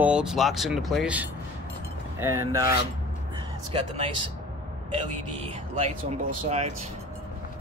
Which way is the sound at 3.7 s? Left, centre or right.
Centre.